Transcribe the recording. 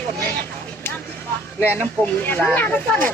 แลน้ำกลมหลาน